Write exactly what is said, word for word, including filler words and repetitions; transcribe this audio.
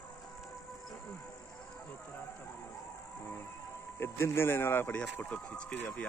ये रात का बना। हाँ, ये दिन में लेने वाला बढ़िया फोटो खींच के अभी।